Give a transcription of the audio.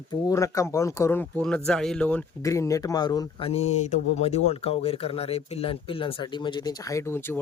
पूर्ण कंपाऊंड करून, पूर्ण जाळी लावून, ग्रीन नेट मारून आणि इथं मध्ये वणका वगैरे करणार आहे पिल्लांसाठी, म्हणजे त्यांची हाईट उंची.